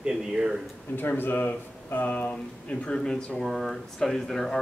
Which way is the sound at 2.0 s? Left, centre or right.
Left.